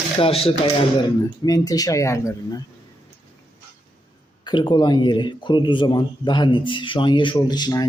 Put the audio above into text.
Karşılık ayarlarını, menteşe ayarlarını, kırık olan yeri kuruduğu zaman daha net. Şu an yaş olduğu için aynı.